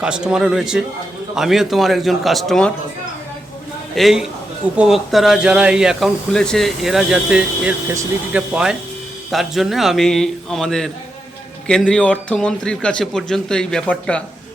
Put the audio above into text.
কাস্টমারও রয়েছে, আমিও তোমার একজন কাস্টমার। এই উপভোক্তারা যারা এই অ্যাকাউন্ট খুলেছে, এরা যাতে এর ফেসিলিটিটা পায়, তার জন্যে আমি আমাদের কেন্দ্রীয় অর্থমন্ত্রীর কাছে পর্যন্ত এই ব্যাপারটা।